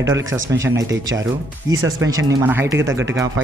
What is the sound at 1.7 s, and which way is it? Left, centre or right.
Speech, right.